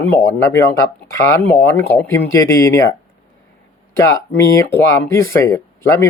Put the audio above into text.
หมอนนะพี่น้องครับ ฐานหมอนของพิมพ์เจดีย์เนี่ย จะมีความพิเศษและมี